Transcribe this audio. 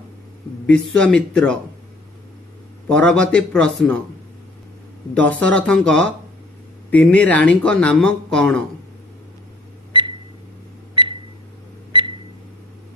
ବିଶ୍ୱାମିତ୍ର। ପରବର୍ତ୍ତୀ ପ୍ରଶ୍ନ, ଦଶରଥଙ୍କ ତିନି ରାଣୀଙ୍କ ନାମ କ'ଣ?